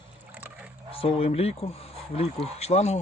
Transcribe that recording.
Всовуємо лійку, в лійку шлангу.